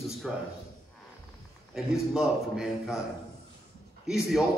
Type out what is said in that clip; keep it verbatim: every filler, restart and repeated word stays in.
Christ and his love for mankind. He's the ultimate.